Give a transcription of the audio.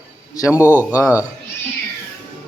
शंभो. हां.